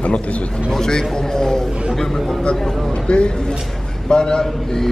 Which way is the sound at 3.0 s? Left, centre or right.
Left.